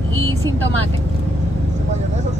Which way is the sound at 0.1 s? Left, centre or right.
Right.